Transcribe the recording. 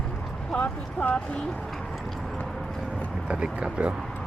Copy, copy. Metallic copy oh.